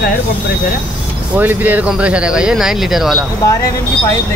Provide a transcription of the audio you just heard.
Air compressor है, oil free air compressor है ये 9 लीटर वाला। 12 mm की पाइप।